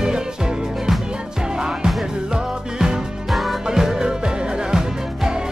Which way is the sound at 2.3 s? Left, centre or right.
Centre.